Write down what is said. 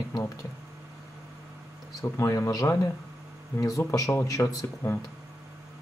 Кнопки. То есть вот мы ее нажали, внизу пошел отсчет секунд.